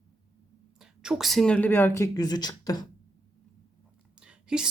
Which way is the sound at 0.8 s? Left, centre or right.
Centre.